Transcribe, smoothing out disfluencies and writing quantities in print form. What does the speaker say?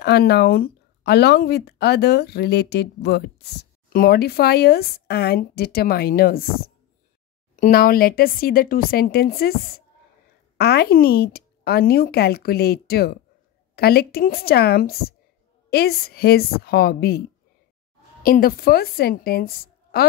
A noun along with other related words. Modifiers and determiners. Now let us see the two sentences. I need a new calculator. Collecting stamps is his hobby. In the first sentence, a